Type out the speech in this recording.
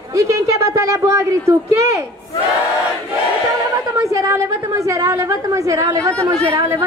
E quem quer batalha boa grita o quê? Sangue! Então levanta a mão geral, levanta a mão geral, levanta a mão geral, levanta a mão geral, levanta.